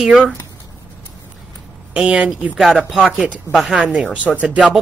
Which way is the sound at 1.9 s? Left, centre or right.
Centre.